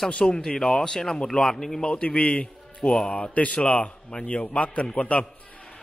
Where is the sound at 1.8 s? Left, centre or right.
Left.